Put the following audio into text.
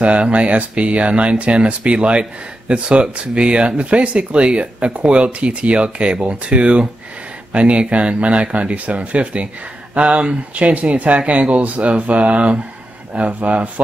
My SB910 Speedlite. It's hooked via, it's basically a coiled TTL cable to my Nikon D750. Changing the attack angles of